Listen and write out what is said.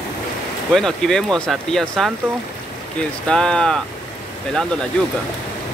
Bueno, aquí vemos a tía Santo que está pelando la yuca.